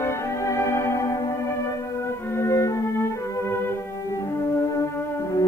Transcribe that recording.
(no speech)